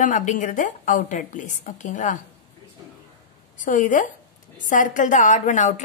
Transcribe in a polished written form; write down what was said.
அப்படிங்கிறது outer place. ஓகேங்களா? So இது circle the odd one அவுட்ல.